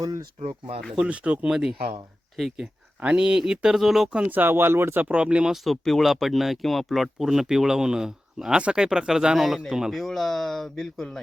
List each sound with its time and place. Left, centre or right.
0.9 s speech: right
2.3 s speech: centre
3.0 s speech: centre
4.3 s speech: right
5.1 s speech: right
5.6 s speech: centre
9.9 s speech: centre